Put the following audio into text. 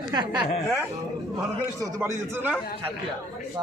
হ্যাঁ, ভালো করিস তো, বাড়ি যেতে না?